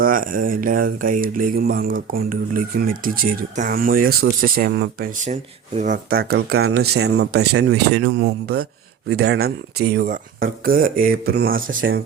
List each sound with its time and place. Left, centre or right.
0.0 s speech: right
11.8 s speech: right